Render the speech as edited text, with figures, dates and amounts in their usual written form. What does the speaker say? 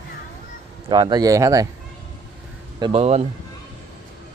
Rồi người ta về hết rồi. Thì bữa.